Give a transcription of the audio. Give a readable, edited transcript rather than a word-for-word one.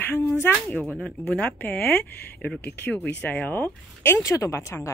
항상 요거는 문 앞에 이렇게 키우고 있어요. 앵초도 마찬가지.